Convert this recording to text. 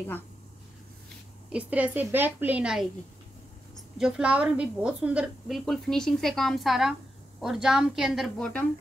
इस तरह से बैक प्लेन आएगी। जो फ्लावर भी बहुत सुंदर, बिल्कुल फिनिशिंग से काम सारा, और जाम के अंदर बॉटम।